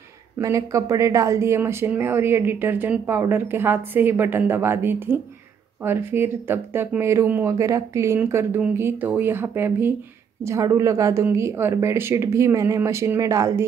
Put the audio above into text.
मैंने कपड़े डाल दिए मशीन में और ये डिटर्जेंट पाउडर के हाथ से ही बटन दबा दी थी। और फिर तब तक मैं रूम वगैरह क्लीन कर दूँगी। तो यहाँ पे अभी झाड़ू लगा दूँगी और बेडशीट भी मैंने मशीन में डाल दी।